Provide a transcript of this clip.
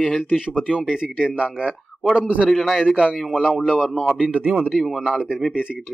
Health issue பற்றியும் பேசிக்கிட்டே இருந்தாங்க. உடம்பு சரியில்லைன்னா எதுக்காக இவங்கெல்லாம் உள்ளே வரணும் அப்படின்றதையும் வந்துட்டு இவங்க 4 பேருமே பேசிக்கிட்டு.